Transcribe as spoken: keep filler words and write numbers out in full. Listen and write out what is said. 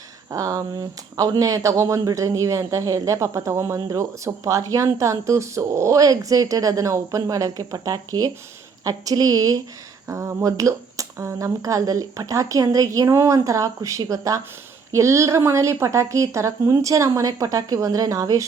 ಅವ್ರನ್ನೇ ತೊಗೊಂಬಂದ್ಬಿಡ್ರಿ ನೀವೇ ಅಂತ ಹೇಳಿದೆ. ಪಾಪ ತೊಗೊಂಬಂದರು. ಸೊ ಪರ್ಯಂತ ಅಂತೂ ಸೋ ಎಕ್ಸೈಟೆಡ್ ಅದನ್ನು ಓಪನ್ ಮಾಡೋಕ್ಕೆ ಪಟಾಕಿ. ಆ್ಯಕ್ಚುಲಿ ಮೊದಲು ನಮ್ಮ ಕಾಲದಲ್ಲಿ ಪಟಾಕಿ ಅಂದರೆ ಏನೋ ಒಂಥರ ಖುಷಿ ಗೊತ್ತಾ. ಎಲ್ಲರ ಮನೇಲಿ ಪಟಾಕಿ ತರಕ್ಕೆ ಮುಂಚೆ ನಮ್ಮ ಮನೆಗೆ ಪಟಾಕಿ ಬಂದರೆ ನಾವೇ.